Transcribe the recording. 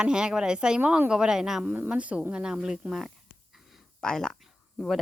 แหก็บ่ได้ใส่มองก็บ่ได้น้ำมันสูงค่ะน้ำลึกมาก ไปละบ่ได้